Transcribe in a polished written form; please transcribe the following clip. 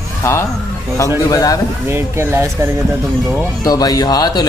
हाँ हम क्यों बता रहे? रेट के लेस करके तो तुम दो। तो भाई हाँ तो।